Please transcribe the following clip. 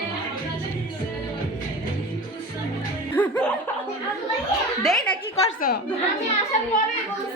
দেই না কি করছো? আমি আসার পরে।